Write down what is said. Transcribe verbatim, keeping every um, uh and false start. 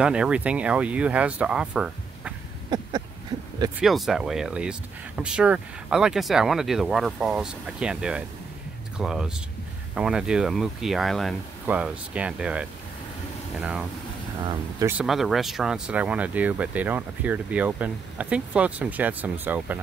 Done everything L U has to offer. It feels that way, at least. I'm sure, like I said, I want to do the waterfalls. I can't do it. It's closed. I want to do Immuki Island. Closed. Can't do it. You know, um, there's some other restaurants that I want to do, but they don't appear to be open. I think Flotsam Jetsam's open.